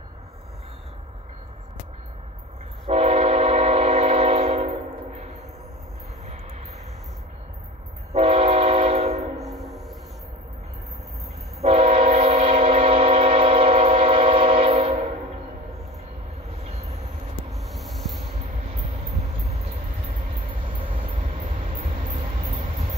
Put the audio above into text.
(no speech)